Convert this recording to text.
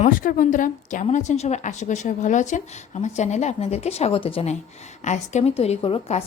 নমস্কার বন্ধুরা, কেমন আছেন সবাই? আশা করি সবাই ভালো আছেন। আমার চ্যানেলে আপনাদেরকে স্বাগত জানাই। আজকে আমি তৈরি করব।